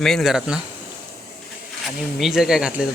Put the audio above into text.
Main घरात ना. आणि मी जे काय घातले.